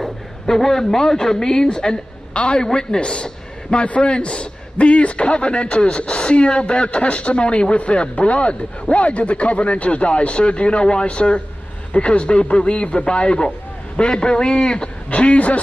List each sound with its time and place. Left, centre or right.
0.0 s a sound: centre
0.8 s a man's voice: centre
15.0 s speech: left